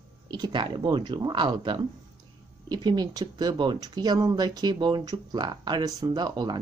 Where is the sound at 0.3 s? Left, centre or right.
Centre.